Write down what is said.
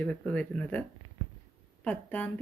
വെപ്പ് വരുന്നത്. 10-ാം.